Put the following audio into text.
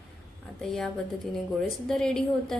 आता या पद्धतीने गोळेसुद्धा रेडी होत.